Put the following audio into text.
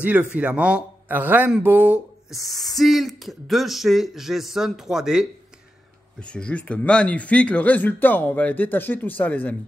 Le filament Rainbow Silk de chez Jason 3D. C'est juste magnifique le résultat. On va aller détacher tout ça, les amis.